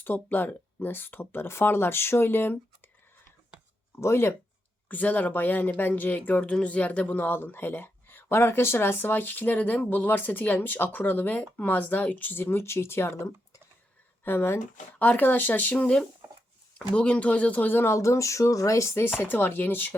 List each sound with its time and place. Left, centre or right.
0.0 s speech: left
4.0 s speech: left
4.9 s speech: left
14.3 s speech: left
14.9 s speech: left
16.7 s speech: centre; by 17.9 s left
17.9 s speech: left
19.2 s speech: left